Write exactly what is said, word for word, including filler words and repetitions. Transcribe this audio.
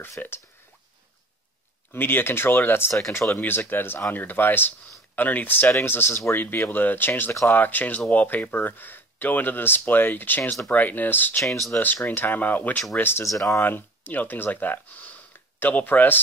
Fit. Media controller, that's to control the music that is on your device. Underneath settings, this is where you'd be able to change the clock, change the wallpaper, go into the display, you could change the brightness, change the screen timeout, which wrist is it on, you know, things like that. Double press.